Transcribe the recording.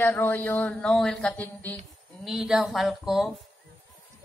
Arroyo, Noel Katindig, Nida Falco.